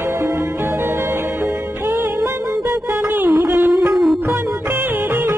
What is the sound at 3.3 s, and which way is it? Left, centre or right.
Music, right.